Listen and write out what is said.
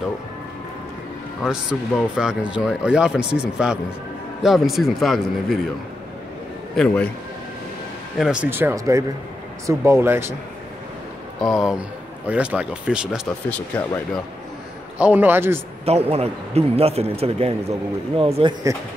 Dope. Oh, this is Super Bowl Falcons joint. Oh, y'all finna see some Falcons. Y'all finna see some Falcons in that video. Anyway, NFC champs, baby. Super Bowl action. Oh, yeah, that's like official. That's the official cap right there. I don't know. I just don't want to do nothing until the game is over with. You know what I'm saying?